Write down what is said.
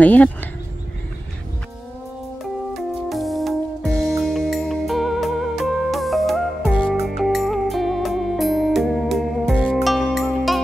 Nghỉ hết.